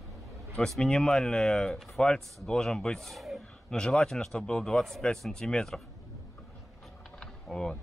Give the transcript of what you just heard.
То есть минимальный фальц должен быть, ну, желательно, чтобы было 25 сантиметров. Вот.